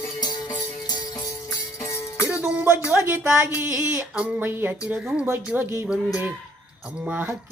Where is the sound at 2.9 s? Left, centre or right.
Right.